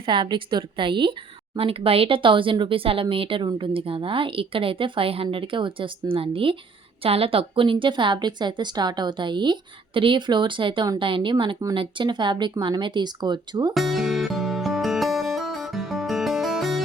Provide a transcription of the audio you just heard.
Fabrics దొరుకుతాయి. మనకి బయట 1000 రూపీస్ అలా మీటర్ ఉంటుంది కదా, ఇక్కడైతే 500కే వచ్చేస్తుందండి. చాలా తక్కువ నుంచే ఫ్యాబ్రిక్స్ అయితే స్టార్ట్ అవుతాయి. 3 ఫ్లోర్స్ అయితే ఉంటాయండి. మనకు నచ్చిన ఫ్యాబ్రిక్ మనమే తీసుకోవచ్చు.